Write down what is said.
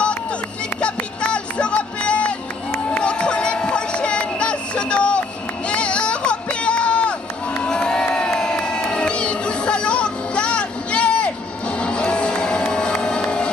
Toutes les capitales européennes contre les projets nationaux et européens. Oui, nous allons gagner.